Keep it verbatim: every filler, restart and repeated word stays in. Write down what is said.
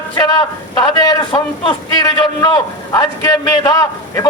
না, তাদের সন্তুষ্টির জন্য আজকে মেধা এবং।